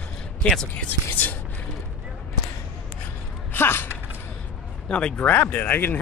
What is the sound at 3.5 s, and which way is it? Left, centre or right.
Speech, left.